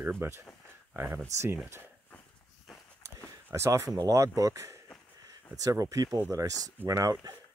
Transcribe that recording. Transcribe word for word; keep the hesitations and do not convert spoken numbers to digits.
But I haven't seen it. I saw from the logbook that several people that I went out.